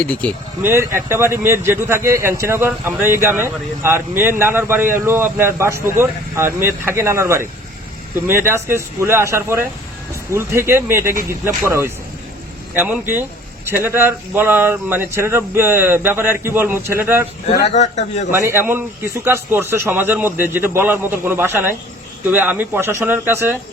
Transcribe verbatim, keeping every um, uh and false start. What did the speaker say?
দিকে মেয়ের একটা বাড়ি, মেয়ের জেঠু থাকে এনসিনগর, আমরা এই গ্রামে, আর মেয়ের নানার বাড়ি হলো আপনার বাসপুকুর, আর মেয়ে থাকে নানার বাড়ি। তো মেয়েটা আজকে স্কুলে আসার পরে স্কুল থেকে মেয়েটাকে কিডন্যাপ করা হয়েছে। এমনকি ছেলেটার বলার মানে ছেলেটার বে- ব্যাপারে আর কি বলবো, ছেলেটার খুবই- মানে এমন কিছু কাজ করছে সমাজের মধ্যে যেটা বলার মতন কোনো ভাষা নাই। তবে আমি প্রশাসনের কাছে।